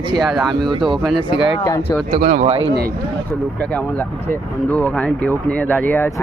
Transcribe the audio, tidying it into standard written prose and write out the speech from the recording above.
আর আমিও তো ওখানে সিগারেট টানছি, ওর তো কোনো ভয়ই নেই। তো লুকটা কেমন লাগছে বন্ধু? ওখানে ডিউক নিয়ে দাঁড়িয়ে আছে।